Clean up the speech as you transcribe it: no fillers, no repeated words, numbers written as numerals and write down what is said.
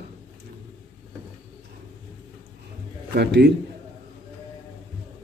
কাঠির।